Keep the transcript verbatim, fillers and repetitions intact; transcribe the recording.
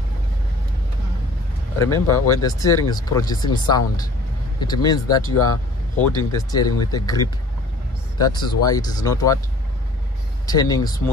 Remember, when the steering is producing sound, it means that you are holding the steering with a grip. That is why it is not what? Turning smooth.